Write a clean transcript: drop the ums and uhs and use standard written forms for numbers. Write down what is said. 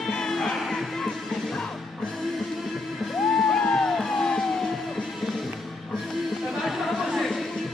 자, 마지막 한 번씩.